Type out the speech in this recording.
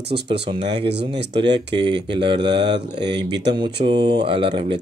Estos personajes. Es una historia que la verdad invita mucho a la reflexión.